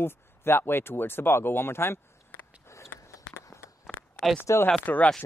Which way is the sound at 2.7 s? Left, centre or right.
Left.